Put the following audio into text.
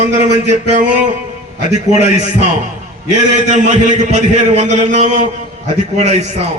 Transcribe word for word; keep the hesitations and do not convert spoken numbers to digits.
వందనం అని చెప్పామో అది కూడా ఇస్తాం. ఏదైతే మహిళకి పదిహేను వందలు అన్నామో అది కూడా ఇస్తాం.